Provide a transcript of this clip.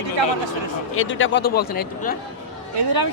এই দুইটা কত বলছেন? এই দুটা? এদের আমি।